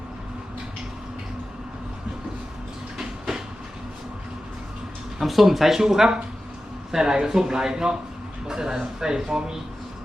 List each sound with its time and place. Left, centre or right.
3.0 s train: centre
5.2 s a man's voice: centre